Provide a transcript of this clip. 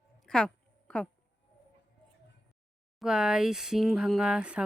খাও খাও। গাই শিং ভাঙ্গা।